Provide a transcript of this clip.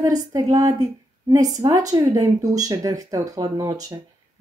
Vrste gladi ne shvaćaju da im duše drhte od hladnoće.